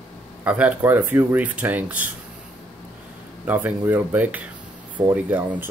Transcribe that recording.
I've had quite a few reef tanks, nothing real big, 40 gallons.